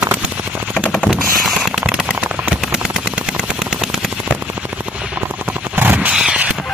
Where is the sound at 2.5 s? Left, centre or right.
Centre.